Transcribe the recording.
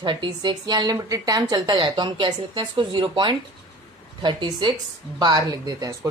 36 या unlimited time चलता जाए, तो हम कैसे लिखते हैं इसको 0.36 बार लिख देते हैं इसको।